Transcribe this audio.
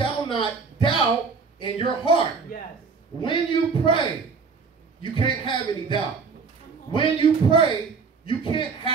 Shall not doubt in your heart. Yes. When you pray, you can't have any doubt. When you pray, you can't have